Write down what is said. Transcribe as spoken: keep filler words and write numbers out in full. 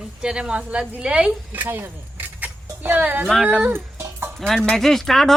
মিক্সচারে মশলা দিলেই খাই হবে। কি হবে দাদু? এবার মেশিন স্টার্ট।